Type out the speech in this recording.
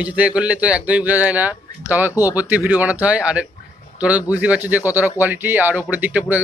নিচে থেকে করলে তো একদমই বোঝা যায় না, তো আমার খুব ওপর থেকে ভিডিও বানাতে হয়। আর তোরা তো বুঝতেই পারছো যে কতটা কোয়ালিটি, আর ওপরের দিকটা পুরো।